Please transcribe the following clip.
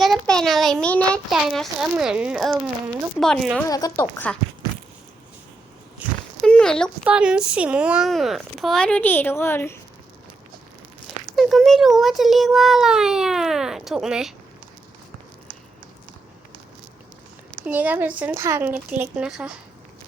ก็จะเป็นอะไรไม่แน่ใจนะคะ เหมือนลูกบอลเนาะแล้วก็ตกค่ะ มันเหมือนลูกบอลสีม่วงอะเพราะว่าดูดิทุกคน มันก็ไม่รู้ว่าจะเรียกว่าอะไรอ่ะ ถูกไหมอันนี้ก็เป็นเส้นทางเล็กๆนะคะ